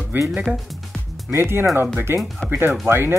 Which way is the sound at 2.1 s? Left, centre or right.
Right.